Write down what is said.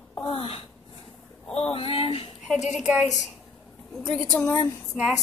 Oh man. I did it, guys. Drink it some, man. It's nasty.